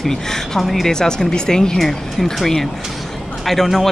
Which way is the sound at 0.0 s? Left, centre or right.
Centre.